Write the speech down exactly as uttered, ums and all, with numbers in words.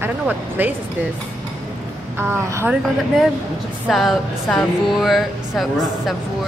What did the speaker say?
I don't know what place is this. Uh, how do you call that, babe? Sa Savour, Sa Savour.